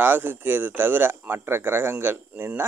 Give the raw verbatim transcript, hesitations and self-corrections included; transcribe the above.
ராகு கேது தவிர மற்ற கிரகங்கள் நின்னா.